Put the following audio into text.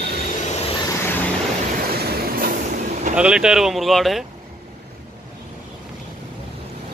अगले टायर वो मुरगाड़ है।